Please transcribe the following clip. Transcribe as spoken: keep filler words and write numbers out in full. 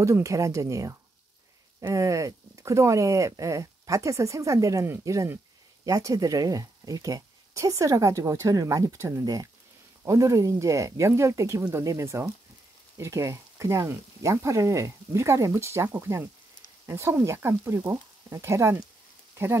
모듬 계란전이에요. 에, 그동안에 에, 밭에서 생산되는 이런 야채들을 이렇게 채 썰어 가지고 전을 많이 부쳤는데, 오늘은 이제 명절 때 기분도 내면서 이렇게 그냥 양파를 밀가루에 묻히지 않고 그냥 소금 약간 뿌리고 계란, 계란.